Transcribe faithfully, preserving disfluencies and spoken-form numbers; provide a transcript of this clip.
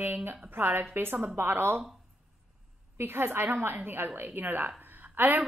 A product based on the bottle because I don't want anything ugly, you know that. I